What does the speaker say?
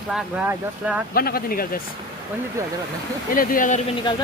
लाख भाइ, 10 लाख। भन्न कति निकाल्छस्? पनि 2000 भन्दा। यसले 2000 रुपियाँ निकाल्छ।